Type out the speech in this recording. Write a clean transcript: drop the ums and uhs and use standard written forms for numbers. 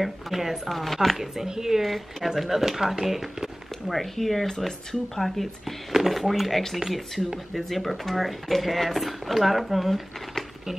It has pockets in here. It has another pocket right here, so it's two pockets before you actually get to the zipper part. It has a lot of room in